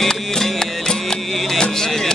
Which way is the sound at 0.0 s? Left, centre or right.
Centre.